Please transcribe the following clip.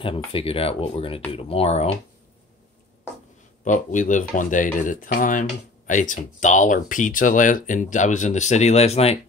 Haven't figured out what we're going to do tomorrow. But we live one day at a time. I ate some dollar pizza and I was in the city last night.